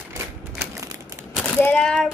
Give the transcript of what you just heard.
There are